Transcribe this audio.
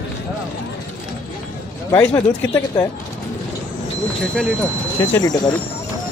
भाई इसमें दूध कितना कितना है? दूध 6-6 लीटर। 6-6 लीटर करीब।